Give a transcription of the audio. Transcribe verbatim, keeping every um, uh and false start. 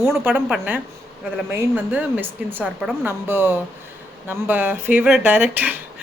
மூணு படம் பண்ணேன். அதில் மெயின் வந்து மிஸ்கின் சார் படம், நம்ம நம்ம ஃபேவரட் டைரக்டர்.